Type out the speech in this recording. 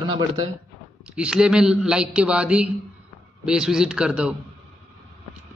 करना पड़ता है, इसलिए मैं लाइक के बाद ही बेस विजिट करता हूँ।